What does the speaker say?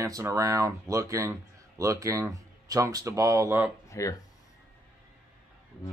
Dancing around, looking, looking, chunks the ball up here.